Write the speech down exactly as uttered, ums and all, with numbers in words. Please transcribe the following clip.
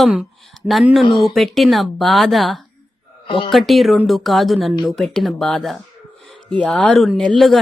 నన్ను నువ్వు పెట్టిన బాధ ఒక్కటి రెండు కాదు. నన్ను పెట్టిన బాధ ఈ ఆరు నెలలుగా.